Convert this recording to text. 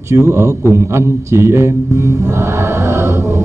Chúa ở cùng anh chị em.